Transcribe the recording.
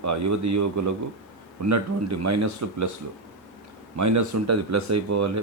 ఆ యువతి యువకులకు ఉన్నటువంటి మైనస్లు ప్లస్లు, మైనస్ ఉంటే అది ప్లస్ అయిపోవాలి.